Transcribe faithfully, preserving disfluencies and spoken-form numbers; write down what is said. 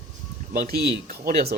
บางที่เขาก็เรียก